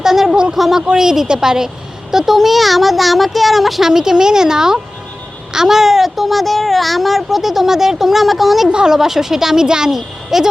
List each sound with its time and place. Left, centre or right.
0.0 s a sound: centre
0.5 s speech: centre
3.8 s speech: centre
8.7 s speech: centre